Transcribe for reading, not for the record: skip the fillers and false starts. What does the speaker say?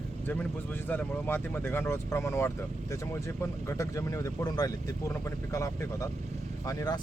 जमीन भुसभुशीत झाल्यामुळं मातीमध्ये गांडुळाचं प्रमाण वाढतं. त्याच्यामुळे जे पण घटक जमिनीमध्ये पडून राहिले ते पूर्णपणे पिकाला अपटेक होतात आणि.